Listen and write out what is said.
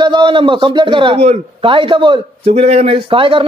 जावा ना मग कंप्लेंट करा. इथं बोल. काय इथं बोल? चौकीला काय करणार? काय करणार?